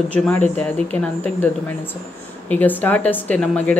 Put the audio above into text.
ಗೊಜ್ಜು ಮಾಡಿದ್ದೆ, ಅದಕ್ಕೆ ನಾನು ತೆಗೆದದ್ದು ಮೆಣಸು. ಈಗ ಸ್ಟಾರ್ಟ್ ಅಷ್ಟೇ ನಮ್ಮ ಗಿಡ.